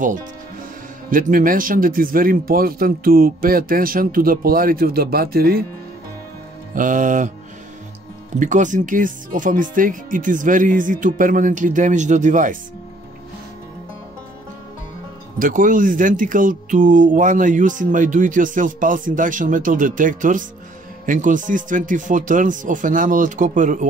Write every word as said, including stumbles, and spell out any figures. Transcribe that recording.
Volt. Let me mention that it's very important to pay attention to the polarity of the battery, uh, because in case of a mistake it is very easy to permanently damage the device. The coil is identical to one I use in my do-it-yourself pulse induction metal detectors and consists twenty-four turns of enameled copper.